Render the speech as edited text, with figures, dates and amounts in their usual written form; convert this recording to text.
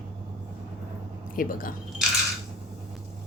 हे बघा.